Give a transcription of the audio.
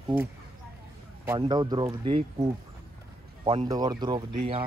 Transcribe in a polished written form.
कूप, पांडव द्रौपदी कूप, पांडव और द्रौपदी यहाँ।